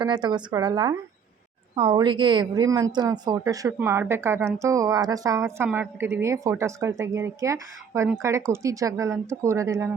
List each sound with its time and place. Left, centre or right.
0.0 s a woman's voice: centre